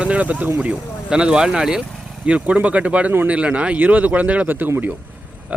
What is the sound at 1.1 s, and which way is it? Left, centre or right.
Speech, centre.